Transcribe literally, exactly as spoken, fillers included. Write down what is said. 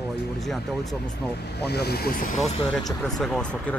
Ovaj, uređenja te ulice, odnosno oni radovi koji su preostale, reč je pre svega o asfaltiranju.